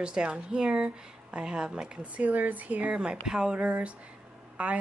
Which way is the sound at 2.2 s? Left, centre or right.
Right.